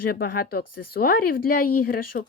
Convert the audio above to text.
Багато аксесуарів для іграшок.